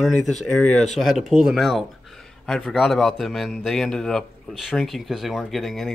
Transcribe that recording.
Underneath this area, so I had to pull them out. I had forgot about them, and they ended up shrinking because they weren't getting any.